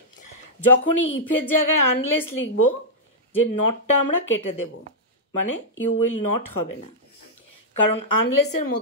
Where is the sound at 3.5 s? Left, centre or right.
Left.